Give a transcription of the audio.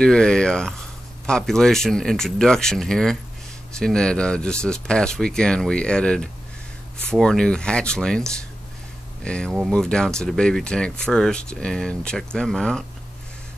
Do a population introduction here. Seen that just this past weekend we added 4 new hatchlings, and we'll move down to the baby tank first and check them out.